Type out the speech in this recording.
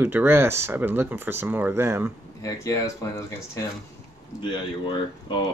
Duress. I've been looking for some more of them. Heck yeah, I was playing those against him. Yeah, you were. Oh.